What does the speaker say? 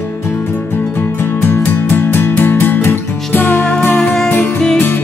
Steig nicht.